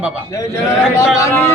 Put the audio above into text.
બાપા.